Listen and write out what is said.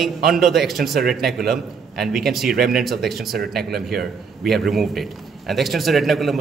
Under the extensor retinaculum, and we can see remnants of the extensor retinaculum here. We have removed it. And the extensor retinaculum